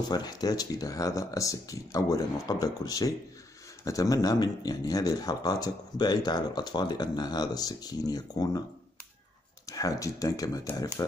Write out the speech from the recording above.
سوف نحتاج إلى هذا السكين. أولا وقبل كل شيء أتمنى من هذه الحلقة تكون بعيدة على الأطفال، لأن هذا السكين يكون حاد جدا كما تعرف.